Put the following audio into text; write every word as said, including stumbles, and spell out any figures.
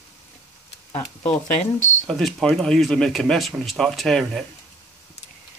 At both ends. At this point I usually make a mess when I start tearing it.